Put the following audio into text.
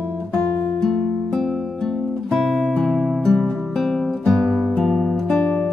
(no speech)